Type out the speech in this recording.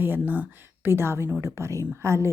എന്ന് പിതാവിനോട് പറയും.